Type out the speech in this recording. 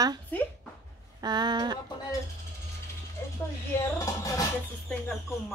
¿Sí? Ah. Voy a poner estos hierros para que sostenga el comal.